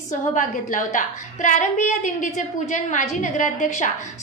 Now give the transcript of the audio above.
सहभाग घेतला होता. प्रारंभी या दिंडीचे पूजन माजी नगराध्यक्षा.